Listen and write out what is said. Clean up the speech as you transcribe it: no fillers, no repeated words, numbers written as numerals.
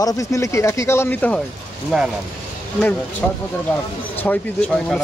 12 piece নিলে কি একই কালার নিতে হয়? না না, আপনার 6 পদের 12 পিস, 6 পিস।